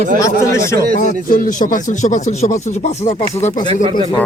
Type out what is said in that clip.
4500, 4500, 4500, 4500, 5000, 5000, 5000, 5000।